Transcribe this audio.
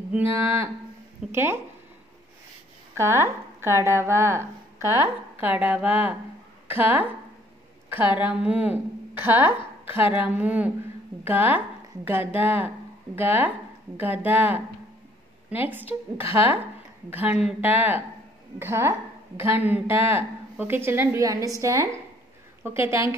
జ్ఞ. Okay, క కడవ, క కడవ, ఖ ఖరము, ఖ ఖరము, గ గద, గ గద. నెక్స్ట్ ఘ ఘంట, ఘ Ghanta. Okay children, do you understand? Okay, thank you.